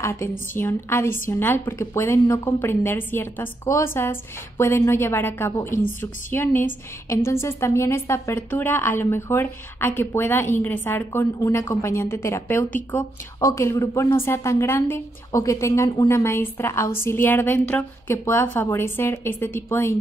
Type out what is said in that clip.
Atención adicional porque pueden no comprender ciertas cosas, pueden no llevar a cabo instrucciones. Entonces también esta apertura a lo mejor a que pueda ingresar con un acompañante terapéutico o que el grupo no sea tan grande o que tengan una maestra auxiliar dentro que pueda favorecer este tipo de